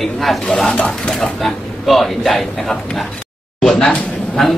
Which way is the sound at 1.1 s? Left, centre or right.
Centre.